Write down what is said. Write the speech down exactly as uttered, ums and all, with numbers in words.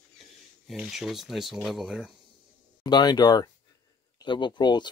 And shows nice and level here. Combined our Level Pro.